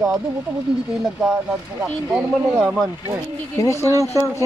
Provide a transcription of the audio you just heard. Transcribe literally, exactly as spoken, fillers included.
Gado, buta buta hindi kayo nagka nag-accident. Paano man nalaman? Sinis, sinis,